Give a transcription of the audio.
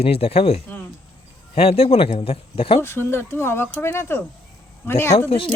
জিনিস দেখাবে? হ্যাঁ, দেখবো না কেন, দেখাও। খুব সুন্দর, তুমি অবাক হবে না তো? মানে দেখাও তো। এতদিন।